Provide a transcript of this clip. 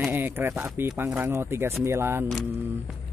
Kereta api Pangrango 39.